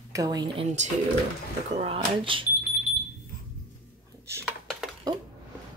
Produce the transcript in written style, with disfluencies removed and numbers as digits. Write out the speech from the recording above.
Going into the garage. Which, oh.